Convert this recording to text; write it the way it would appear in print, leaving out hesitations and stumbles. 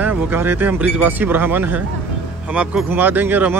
वो कह रहे थे हम ब्रिजवासी ब्राह्मण हैं, हम आपको घुमा देंगे।